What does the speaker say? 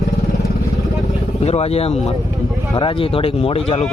મિત્રો, આજે એમ હરાજી થોડીક મોડી ચાલુ.